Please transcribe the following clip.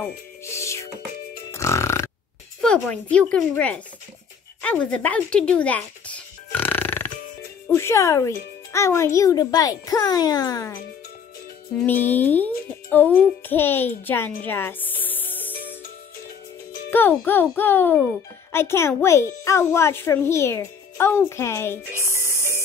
4 points, you can rest. I was about to do that. Ushari, I want you to bite Kion. Me? Okay, Janjas. Go, go, go! I can't wait. I'll watch from here. Okay.